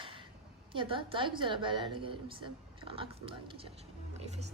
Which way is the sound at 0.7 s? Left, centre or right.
Centre.